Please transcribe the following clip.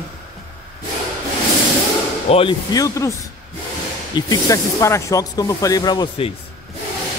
Óleo e filtros. E fixar esses para-choques, como eu falei pra vocês.